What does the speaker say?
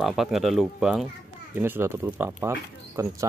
Rapat, nggak ada lubang. Ini sudah tertutup rapat, kencang.